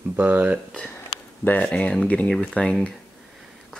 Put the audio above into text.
But that and getting everything